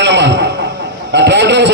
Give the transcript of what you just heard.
ఆ ట్రాక్టర్.